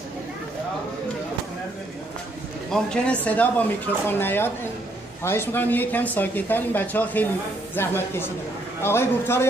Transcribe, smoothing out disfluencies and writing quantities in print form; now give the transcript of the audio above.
ممکنه صدا با میکروفون نیاد، خواهش می‌کنم یه کم ساکت‌تر، این بچه‌ها خیلی زحمت کشیدن. آقای گوپتا رو.